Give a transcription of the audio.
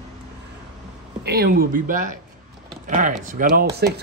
And we'll be back. All right, so we got all 6